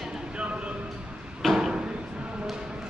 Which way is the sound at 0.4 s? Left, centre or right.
Right.